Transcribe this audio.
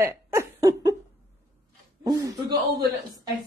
We've got all the little